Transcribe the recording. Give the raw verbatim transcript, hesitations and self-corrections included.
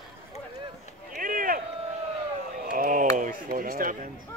Get him! Oh, he slowed down again.